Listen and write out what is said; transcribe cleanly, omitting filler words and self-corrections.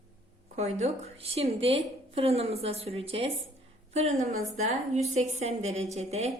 Koyduk. Şimdi fırınımıza süreceğiz. Fırınımızda 180 derecede.